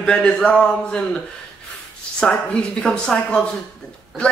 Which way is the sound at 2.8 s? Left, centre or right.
Centre.